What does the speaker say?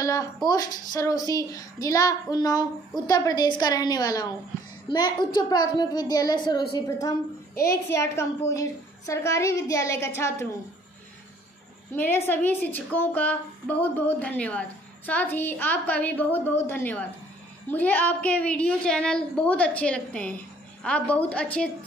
Post Sarosi, जिला उन्नाव, उत्तर प्रदेश का रहने वाला हूँ। मैं उच्च प्राथमिक विद्यालय सरोसी प्रथम 1 से 8 कंपोजिट सरकारी विद्यालय का छात्र हूँ। मेरे सभी शिक्षकों का बहुत बहुत धन्यवाद, साथ ही आपका भी बहुत बहुत धन्यवाद। मुझे आपके वीडियो चैनल बहुत अच्छे लगते हैं, आप बहुत अच्छे।